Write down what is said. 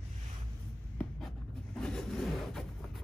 (no speech)